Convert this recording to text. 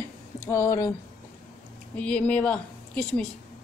और ये मेवा किशमिश।